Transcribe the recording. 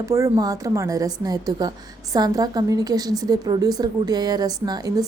വല്ലപ്പോഴും മാത്രമാണ് രസ്ന എത്തുക. സാന്ദ്ര കമ്മ്യൂണിക്കേഷൻസിന്റെ പ്രൊഡ്യൂസർ കൂടിയായ രസ്ന ഇന്ന്.